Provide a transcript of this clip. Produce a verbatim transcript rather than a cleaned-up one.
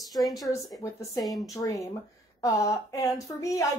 Strangers with the Same Dream. Uh, and for me, I